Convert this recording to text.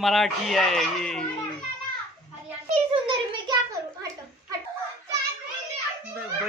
मराठी है ये। सुंदर, मैं क्या करूं? हटो हटो।